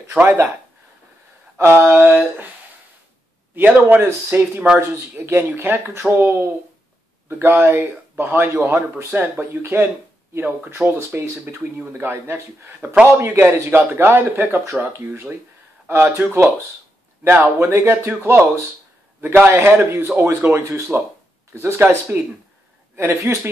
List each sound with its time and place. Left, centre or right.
0.1 s speech: right
1.6 s speech: right
1.9 s speech: right
3.5 s speech: right
22.9 s speech: right